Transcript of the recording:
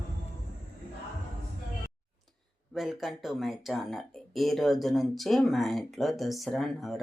Welcome to my channel. ఈ రోజు నుంచి మా ఇంట్లో దసరా.